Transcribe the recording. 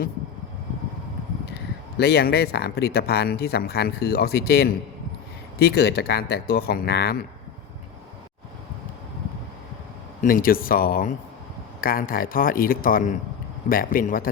และยังได้สารผลิตภัณฑ์ที่สำคัญคือออกซิเจน ที่เกิดจากการแตกตัวของน้ำ 1.2 การถ่ายทอดอิเล็กตรอนแบบเป็นวัฏ